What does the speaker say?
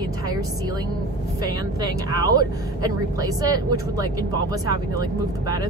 Entire ceiling fan thing out and replace it, which would like involve us having to like move the bed.